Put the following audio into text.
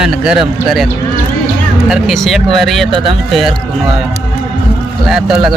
ગરમ કરે, હરખી શેકવા રહીએ તો તમથી હરખું ન આવે. એટલે આ તો.